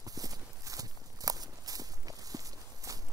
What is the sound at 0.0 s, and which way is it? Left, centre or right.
Walk, right.